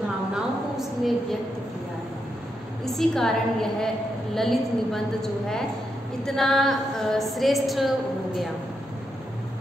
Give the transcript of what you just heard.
भावनाओं को उसने व्यक्त किया है। इसी कारण यह ललित निबंध जो है इतना श्रेष्ठ हो गया।